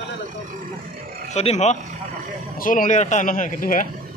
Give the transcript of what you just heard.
Sodim ho. So longle arta non he kedo he.